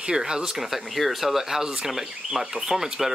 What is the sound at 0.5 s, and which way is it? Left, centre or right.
Speech, centre.